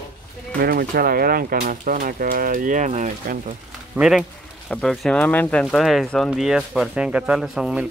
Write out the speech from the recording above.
Miren mucha la gran canastona que va llena de cuentos. Miren, aproximadamente entonces son 10 por 100 quetzales, son 1000.